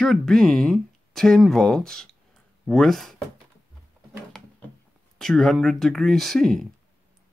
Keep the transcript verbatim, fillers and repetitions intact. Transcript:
Should be ten volts with two hundred degrees C.